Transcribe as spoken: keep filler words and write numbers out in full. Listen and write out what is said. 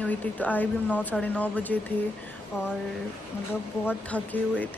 हुई थी, तो आए भी हम नौ साढ़े नौ बजे थे और मतलब बहुत थके हुए थे।